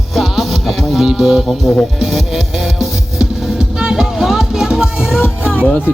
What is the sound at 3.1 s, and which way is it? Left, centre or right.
Music, centre.